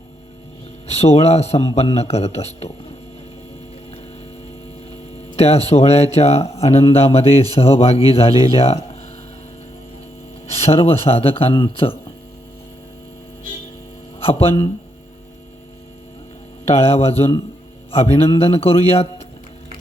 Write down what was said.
सोहळा संपन्न करत असतो. त्या सोहळ्याच्या आनंदामध्ये सहभागी झालेल्या सर्व साधकांचं आपण टाळ्या वाजून अभिनंदन करूयात.